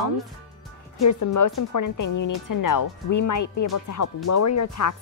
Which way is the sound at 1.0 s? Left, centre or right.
Left.